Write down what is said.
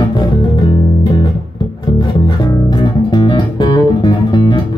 (no speech)